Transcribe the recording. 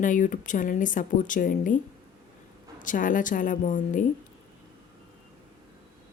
నా యూట్యూబ్ ఛానల్ని సపోర్ట్ చేయండి. చాలా చాలా బాగుంది.